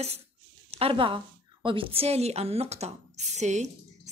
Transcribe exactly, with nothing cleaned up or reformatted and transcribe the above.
أربعة، وبالتالي النقطة C.